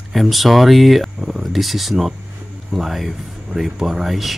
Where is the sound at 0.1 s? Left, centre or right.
Centre.